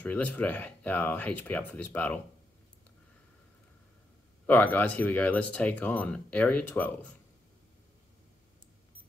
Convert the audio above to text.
Let's put our HP up for this battle. Alright guys, here we go. Let's take on Area 12.